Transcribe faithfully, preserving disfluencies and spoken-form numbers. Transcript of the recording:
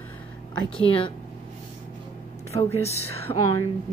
I can't focus on.